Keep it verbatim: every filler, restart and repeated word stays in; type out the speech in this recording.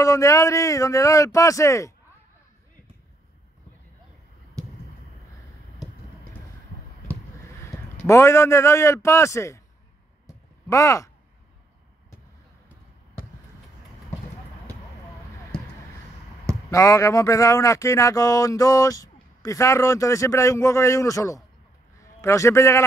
Donde Adri, donde da el pase. Voy donde doy el pase. Va. No, que hemos empezado una esquina con dos Pizarro, entonces siempre hay un hueco y hay uno solo. Pero siempre llega la